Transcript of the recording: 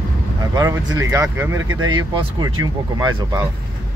Agora eu vou desligar a câmera que daí eu posso curtir um pouco mais o Opala.